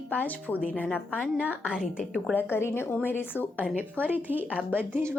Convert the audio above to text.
5 ફુદીનાના પાનના આ રીતે ટુકડા કરીને ઉમેરીશું અને ફરીથી આ બધી જ